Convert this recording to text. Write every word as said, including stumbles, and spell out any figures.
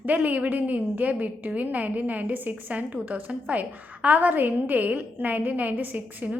They lived in India between nineteen ninety six and two thousand five. അവർ ഇന്ത്യയിൽ nineteen ninety സിക്സിനും.